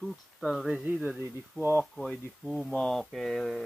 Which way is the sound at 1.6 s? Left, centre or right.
Right.